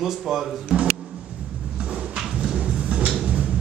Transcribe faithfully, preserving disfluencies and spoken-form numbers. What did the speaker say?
Nos poros.